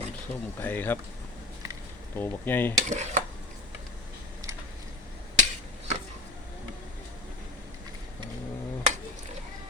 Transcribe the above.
ส้มไก่ครับ โตบักใหญ่